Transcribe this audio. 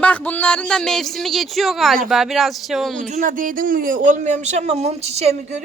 Bak bunların da mevsimi geçiyor galiba. Biraz şey olmuş. Ucuna değdin mi olmuyormuş ama mum çiçeğimi görüyor.